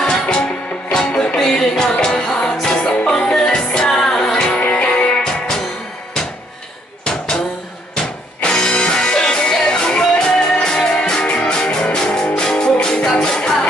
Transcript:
The beating of our hearts is the only sound. Look at the way we got to.